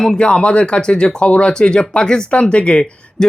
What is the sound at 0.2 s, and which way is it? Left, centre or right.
Speech, left.